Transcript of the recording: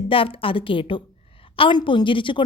സിദ്ധാർത്ഥ് അത് കേട്ടു. അവൻ പുഞ്ചിരിച്ചു.